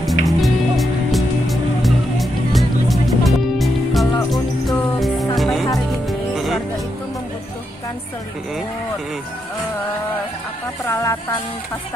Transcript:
Kalau untuk sampai hari ini warga itu membutuhkan selimut, peralatan pasta.